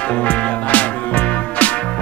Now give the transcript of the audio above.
やまぬ。